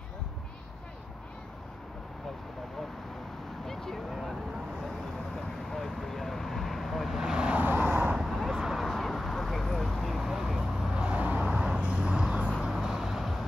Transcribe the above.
I proposed to my wife. Did you? Yeah. I got to hide the Okay, well, it's.